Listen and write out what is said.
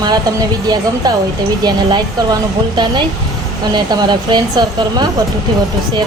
મારા તમને વિડીયા ગમતા હોય તો વિડીયાને લાઇક કરવાનું ભૂલતા નહીં અને તમારા ફ્રેન્ડ સર્કલમાં વધુથી વધુ શેર.